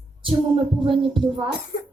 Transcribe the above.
Чому ми повинні плювати?